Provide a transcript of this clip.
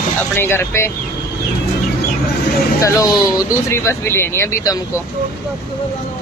अपने घर पे। चलो दूसरी बस भी लेनी है अभी तुमको।